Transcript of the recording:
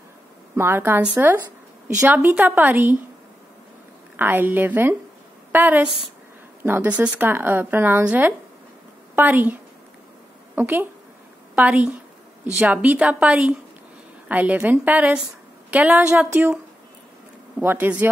Mark answers, J'habite à Paris. I live in Paris. Now this is pronounced as Paris. Okay, Paris. J'habite à Paris. I live in Paris. Quel âge as-tu? What is your